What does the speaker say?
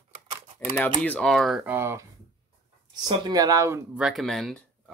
And now these are something that I would recommend.